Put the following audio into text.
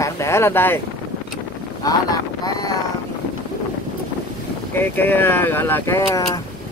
Bạn để lên đây. Đó là một cái gọi là cái.